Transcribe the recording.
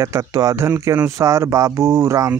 तत्वाधान के अनुसार बाबू राम।